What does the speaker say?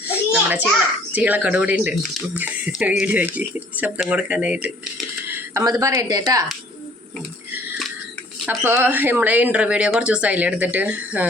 നമ്മുടെ ചീളക്കട കൂടി ഉണ്ട് വീഡിയോയ്ക്ക് ശബ്ദം കൊടുക്കാനായിട്ട്. അമ്മ ഇത് പറയട്ടെ കേട്ടാ. അപ്പോൾ നമ്മളെ ഇന്റർവ്യൂ വീഡിയോ കുറച്ച് ദിവസമായില്ലേ എടുത്തിട്ട്.